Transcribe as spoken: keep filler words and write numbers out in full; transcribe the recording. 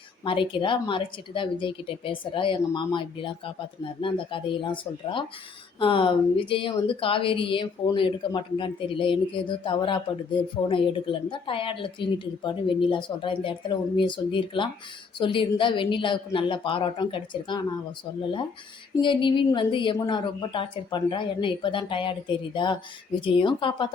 மறைக்கிறா. மறைச்சிட்டு தான் விஜய்கிட்ட பேசுகிறா. எங்கள் மாமா இப்படிலாம் காப்பாற்றினாருன்னு அந்த கதையெல்லாம் சொல்கிறா. விஜயும் வந்து காவேரி ஏன் ஃபோனை எடுக்க மாட்டேன்றான்னு தெரியல, எனக்கு ஏதோ தவறாக படுது, ஃபோனை எடுக்கலைன்னு தான் டயர்டில் தூங்கிட்டு இருப்பான்னு வெண்ணிலா சொல்கிறா. இந்த இடத்துல உண்மையை சொல்லியிருக்கலாம். சொல்லியிருந்தால் வெண்ணிலாவுக்கு நல்ல பாராட்டம் கிடச்சிருக்கான். ஆனால் அவள் சொல்லலை. இங்கே நிவின் வந்து யமுனா ரொம்ப டார்ச்சர் பண்ணுறா, என்ன இப்போ தான் டயர்டு தெரியுதா, விஜயும் காப்பாற்ற.